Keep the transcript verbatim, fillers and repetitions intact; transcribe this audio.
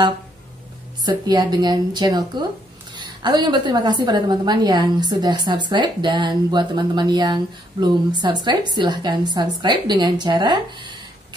Setia dengan channelku. Aku ingin berterima kasih pada teman-teman yang sudah subscribe, dan buat teman-teman yang belum subscribe, silahkan subscribe dengan cara